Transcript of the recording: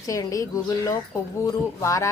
చేయండి గూగుల్లో కొవ్వూరు.